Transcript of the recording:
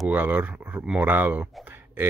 Jugador morado.